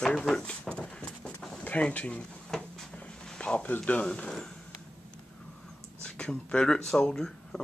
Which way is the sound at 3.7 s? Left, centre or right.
Left.